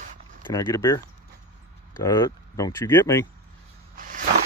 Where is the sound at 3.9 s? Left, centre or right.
Right.